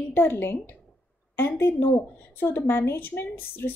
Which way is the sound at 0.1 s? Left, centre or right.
Left.